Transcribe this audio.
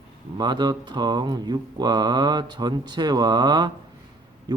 Mother tongue 6과 전체와.